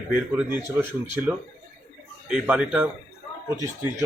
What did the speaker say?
বের করে দিয়েছিল শুনছিল। এই বাড়িটা 25-30 জন।